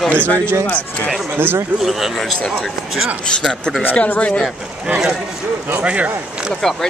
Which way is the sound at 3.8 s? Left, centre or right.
Left.